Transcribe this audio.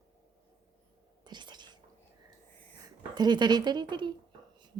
도리 도리. 도리 도리 도리 도리.